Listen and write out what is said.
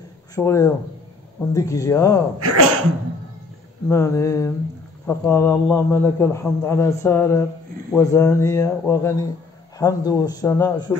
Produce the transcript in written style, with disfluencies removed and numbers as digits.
Şuxulê hindikî jî ha. Belê. فقال اللهم لك الحمد على سارق وزانية وغني. Hemd û sena, şukr.